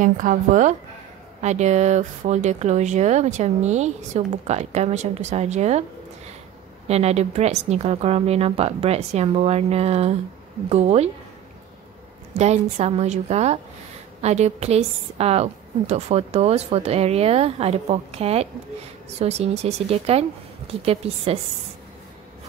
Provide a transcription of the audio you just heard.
Cover ada folder closure macam ni. So bukakan macam tu saja. Dan ada brads ni, kalau korang boleh nampak brads yang berwarna gold. Dan sama juga ada place untuk photos, photo area, ada pocket. So sini saya sediakan 3 pieces.